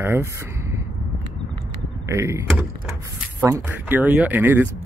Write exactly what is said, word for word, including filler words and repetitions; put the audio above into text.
Have a frunk area, and it is